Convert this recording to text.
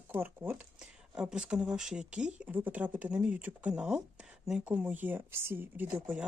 QR-код, просканувавши який, ви потрапите на мій YouTube канал, на якому є всі відеопояснення.